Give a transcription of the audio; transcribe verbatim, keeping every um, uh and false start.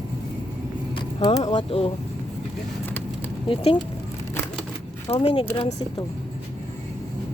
Huh? What oh? You think? How many grams ito?